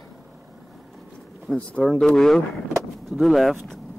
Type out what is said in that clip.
Let's turn the wheel to the left.